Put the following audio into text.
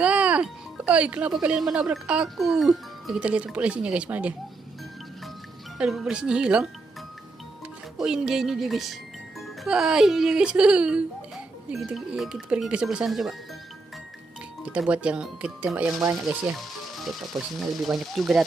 Wah, oi, kenapa kalian menabrak aku? Ya, kita lihat polisinya guys, mana dia? Ada polisinya hilang. Oh, ini dia guys. Wah, ini dia guys. Ya, kita pergi ke sebelah sana coba. Kita buat yang, kita tembak yang banyak guys ya. Biar pak polisinya lebih banyak juga datang.